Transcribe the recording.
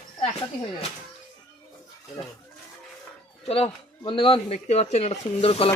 একসাথেই হয়ে যাবে। চলো বন্ধুগণ, দেখতে পাচ্ছেন একটা সুন্দর কলা।